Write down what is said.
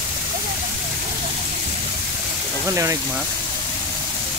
ওখানে অনেক মাছ।